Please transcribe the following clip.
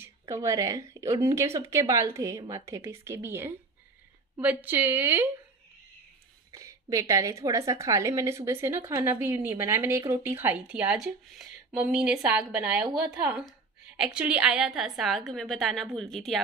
Cover है और उनके सबके बाल थे माथे पे, इसके भी हैं। बच्चे बेटा ने थोड़ा सा खा ले, मैंने सुबह से ना खाना भी नहीं बनाया, मैंने एक रोटी खाई थी आज। मम्मी ने साग बनाया हुआ था, एक्चुअली आया था साग, मैं बताना भूल गई थी।